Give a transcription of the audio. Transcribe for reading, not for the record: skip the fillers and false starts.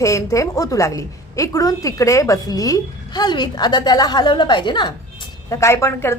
थेंब थेंब ओतू लागली. इकडून तिकडे बसली हलवीत. आता त्याला हलवलं पाहिजे ना, तर काय पण करत.